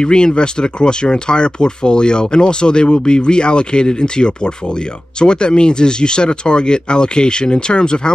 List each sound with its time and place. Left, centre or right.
0.0 s speech: left